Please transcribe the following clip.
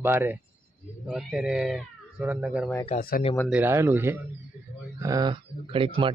બારે. તો અત્યારે સુરેન્દ્રનગરમાં એક આ શનિ મંદિર આવેલું છે. ઘડીક માટે.